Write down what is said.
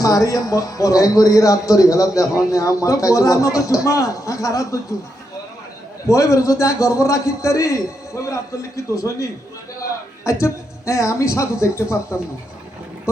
মারি বড়। এঙ্গুরি রাত ধরি ফেলার দেখো নে, আমার তো গোরা ন তো জুমা, আঁই হারাত ধইজ্জুম। ফোয়া ইবারে যদি আঁই গর্ভত রাখিত ফারি, ফোয়া ইবার আত ধরলে কি দোষ অয়নি? আচ্ছা, হ্যাঁ, আমি সাধু দেখতে পারতাম না।